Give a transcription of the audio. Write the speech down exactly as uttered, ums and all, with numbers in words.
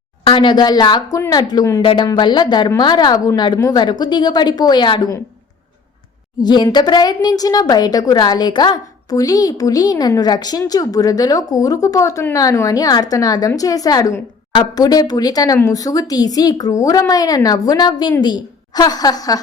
అనగా లాక్కున్నట్లు ఉండడం వల్ల ధర్మారావు నడుము వరకు దిగబడిపోయాడు. ఎంత ప్రయత్నించినా బయటకు రాలేక పులి, పులి, నన్ను రక్షించు, బురదలో కూరుకుపోతున్నాను అని ఆర్తనాదం చేశాడు. అప్పుడే పులి తన ముసుగు తీసి క్రూరమైన నవ్వు నవ్వింది. హహహ.